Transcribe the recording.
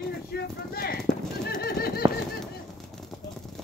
Shit from that.